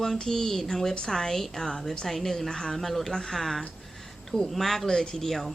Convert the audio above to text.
วงที่ทางเว็บไซต์เว็บไซต์หนึ่งนะคะ มาลดราคา ถูกมากเลยทีเดียว